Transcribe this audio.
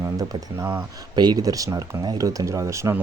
வந்து பார்த்திங்கன்னா பெய்டு தரிசனம் இருக்குங்க. 25 ரூபா தரிசனம்.